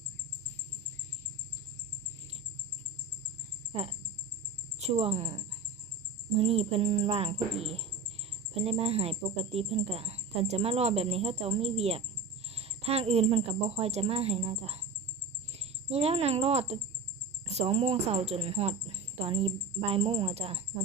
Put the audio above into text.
ก็ช่วงมื้อนี้เพิ่นว่างพอดี เพิ่นได้มาให้ ปกติเพิ่นก็ถ้าจะมารอแบบนี้เขาเจ้ามีเวียกทางอื่น เพิ่นก็บ่ค่อยจะมาให้เนาะจ้ะ นี่แล้วนั่งรอแต่ 2 โมงเช้าจนฮอดตอนนี้บ่ายโมงแล้วจ้ะ